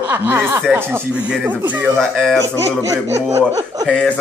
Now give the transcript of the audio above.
Midsection, she beginning to feel her abs a little bit more. Pants.